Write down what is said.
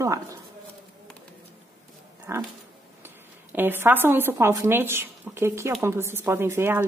Lado, tá? Façam isso com alfinete, porque aqui, ó, como vocês podem ver, a